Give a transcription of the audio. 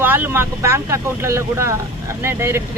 వాళ్ళు మాకు బ్యాంక్ అకౌంట్లలో కూడా డైరెక్ట్గా.